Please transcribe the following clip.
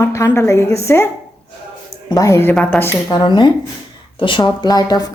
ঠান্ডা লেগে গেছে বাহিরের বাতাসের কারণে, তো সব লাইট অফ।